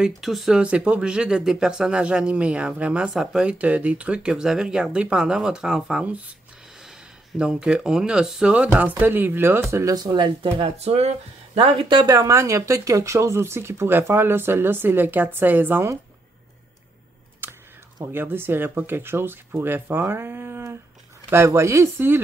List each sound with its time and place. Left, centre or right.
0.0 s speech: centre
0.6 s speech: centre
3.5 s speech: right
8.5 s speech: right
9.9 s speech: right
12.1 s speech: right
17.4 s computer keyboard: right
18.0 s speech: right